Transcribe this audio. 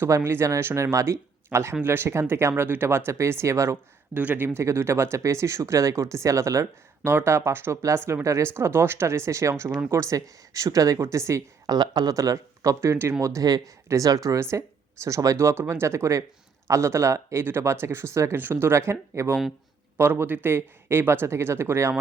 Super মিলি জেনারেশনের মাদি। আলহামদুলিল্লাহ সেখান থেকে আমরা দুইটা বাচ্চা পেয়েছি, এবারও দুইটা ডিম থেকে দুইটা বাচ্চা পেয়েছি। শুক্রিয়া আদায় করতেছি আল্লাহ তাআলার। 9টা 500 plus kilometre race করা, 10টা রেসে সে অংশগ্রহণ করছে। শুক্রিয়া আদায় করতেছি আল্লাহ তাআলার। টপ 20-র মধ্যে রেজাল্ট রয়েছে। সো সবাই দোয়া করবেন যাতে করে আল্লাহ তাআলা এই দুটো বাচ্চাকে সুস্থ রাখেন, সুন্দর রাখেন এবং পরবর্তীতে এই বাচ্চা থেকে যাতে করে আমার।